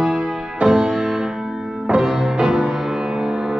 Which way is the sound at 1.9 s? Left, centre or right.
Centre.